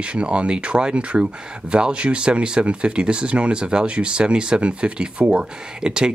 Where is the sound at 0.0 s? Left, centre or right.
Right.